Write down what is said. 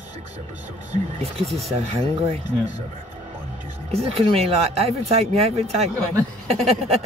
It's because he's so hungry. Yeah. He's looking at me like, overtake me, overtake me.